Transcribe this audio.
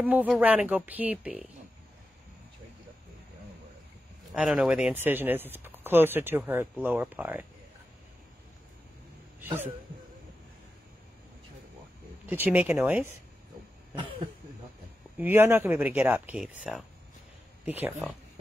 Move around and go pee-pee. I don't know where the incision is. It's closer to her lower part. Did she make a noise? Nope. Nothing. You're not going to be able to get up, Keith, so be careful.